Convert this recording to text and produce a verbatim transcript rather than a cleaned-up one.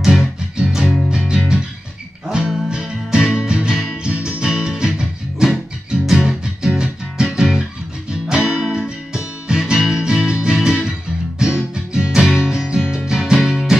Ah, uh, ah, uh.